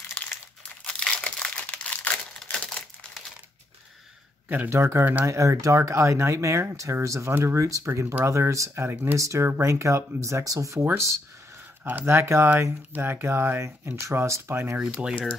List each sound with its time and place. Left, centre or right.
0.8 s crumpling: centre
4.5 s speech: right
11.8 s speech: right
14.8 s speech: centre